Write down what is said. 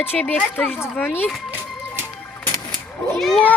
Ciebie ktoś dzwoni?